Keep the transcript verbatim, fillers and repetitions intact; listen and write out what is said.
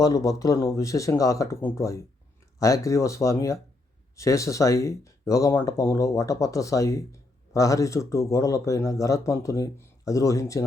భక్తులను విశేషంగా ఆకట్టుకుంటాయి. హయగ్రీవ స్వామి శేషశాయి యోగమంటపంలో వటపత్రశాయి ప్రహరీ చుట్టూ గోడలపైన గరుత్మంతుని అధిరోహించిన.